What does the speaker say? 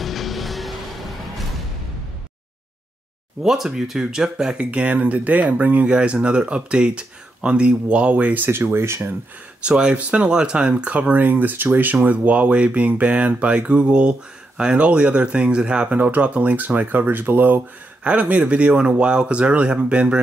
What's up YouTube, Jeff back again, and today I'm bringing you guys another update on the Huawei situation. So I've spent a lot of time covering the situation with Huawei being banned by Google and all the other things that happened. I'll drop the links to my coverage below. I haven't made a video in a while because I really haven't been very